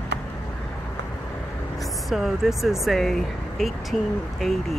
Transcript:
So this is a 1880.